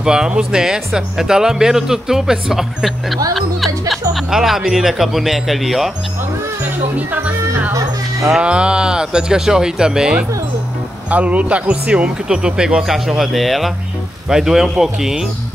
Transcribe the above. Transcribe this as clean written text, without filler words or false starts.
Vamos nessa. Ela tá lambendo o Tutu, pessoal. Olha a Lulu, tá de cachorrinho. Olha lá a menina com a boneca ali, ó. Olha a Lulu de cachorrinho pra vacinar, ó. Ah, tá de cachorrinho também. Nossa, Lulu. A Lulu tá com ciúme que o Tutu pegou a cachorra dela. Vai doer um pouquinho.